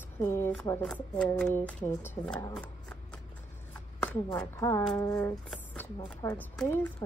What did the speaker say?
Please, what does Aries need to know? Two more cards. Two more cards, please.